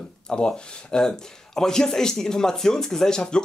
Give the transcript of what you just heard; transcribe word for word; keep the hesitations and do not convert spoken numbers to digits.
Aber, äh, aber hier ist echt die Informationsgesellschaft wirklich.